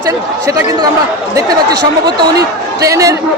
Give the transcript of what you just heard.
সেটা কিন্তু আমরা দেখতে পাচ্ছি। সম্ভবত উনি ট্রেনের